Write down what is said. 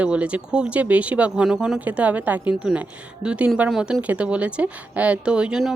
বলেছে। খুব যে বেশি বা ঘন ঘন খেতে হবে তা কিন্তু নয়, 2-3 বার মতন খেতে বলেছে। তো ওই জন্য।